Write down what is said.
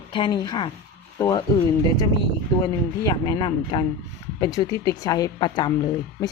แค่นี้ค่ะ ตัวอื่นเดี๋ยวจะมีอีกตัวหนึ่งที่อยากแนะนำเหมือนกัน เป็นชุดที่ติ๊กใช้ประจำเลยไม่